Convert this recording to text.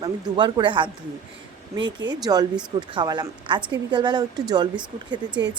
আমি দুবার করে হাত ধুই। মেয়েকে জল বিস্কুট খাওয়ালাম। আজকে বিকালবেলা একটু জল বিস্কুট খেতে চেয়েছে।